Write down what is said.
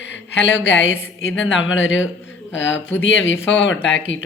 Hello guys, ഇന്ന് നമ്മളൊരു പുതിയ വിഭവം ഉണ്ടാക്കിയിട്ടുണ്ട്.